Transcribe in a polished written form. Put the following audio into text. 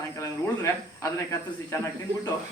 ಸಾಯಂಕಾಲ ಏನಾದ್ರು ಉಳಿದ್ರೆ ಅದನ್ನೇ ಕತ್ತರಿಸಿ ಚೆನ್ನಾಗಿ ತಿಂದ್ಬಿಟ್ಟು.